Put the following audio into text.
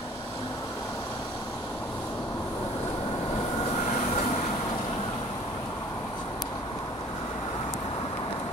(no speech)